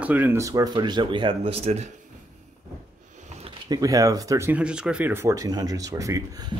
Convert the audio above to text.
Including the square footage that we had listed. I think we have 1,300 square feet or 1,400 square feet.